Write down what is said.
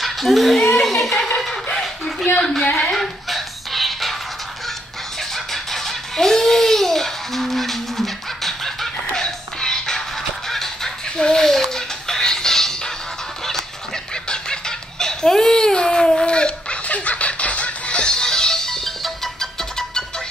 मिट्ठियां होंदियां हैं।